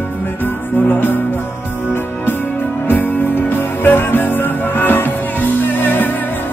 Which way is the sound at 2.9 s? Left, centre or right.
Left.